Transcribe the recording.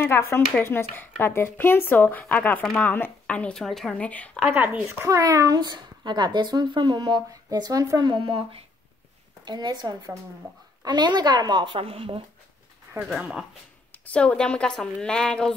I got from Christmas. Got this pencil I got from Mom. I need to return it. I got these crowns. I got this one from Momo, this one from Momo, and this one from Momo. I mainly got them all from Momo, her grandma. So then we got some magazines.